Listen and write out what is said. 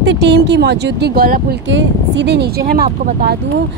Team की मौजूदगी गौला पुल के सीधे नीचे है। मैं आपको बता दूं,